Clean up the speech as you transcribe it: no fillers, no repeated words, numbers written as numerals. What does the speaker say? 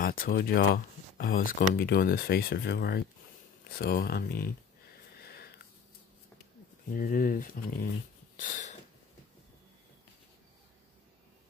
I told y'all I was going to be doing this face reveal, right? So, I mean, here it is. I mean,